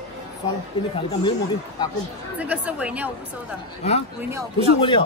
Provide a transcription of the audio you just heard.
算了，给你看一看，没有毛病，打过。这个是尾料，我不收的。啊？尾料。不是尾料。